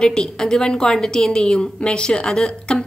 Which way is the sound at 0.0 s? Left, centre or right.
Centre.